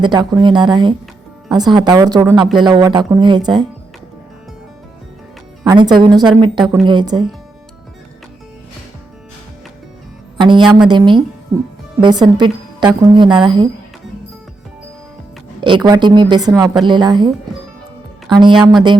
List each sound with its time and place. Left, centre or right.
0.0 s speech: centre
5.6 s speech: centre
10.4 s speech: centre
15.6 s speech: centre